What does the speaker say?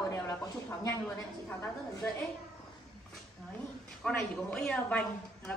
Đều là có trục tháo nhanh luôn đấy, chị thao tác rất là dễ. Đấy. Con này chỉ có mỗi vành là.